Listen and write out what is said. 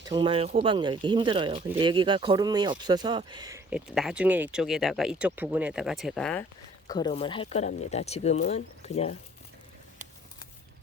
정말 호박 열기 힘들어요. 근데 여기가 거름이 없어서 나중에 이쪽에다가, 이쪽 부분에다가 제가 거름을 할 거랍니다. 지금은 그냥.